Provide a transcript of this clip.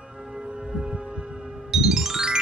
(no speech)